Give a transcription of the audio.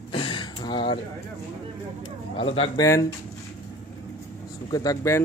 আর ভালো থাকবেন, সুখে থাকবেন।